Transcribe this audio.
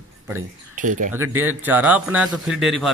पड़े। ठीक है। अगर चारा अपना है तो फिर डेयरी फार्म।